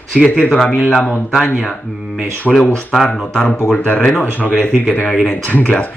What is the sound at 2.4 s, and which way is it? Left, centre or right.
Speech, left.